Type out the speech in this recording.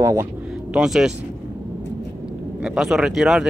Agua. Entonces me paso a retirar.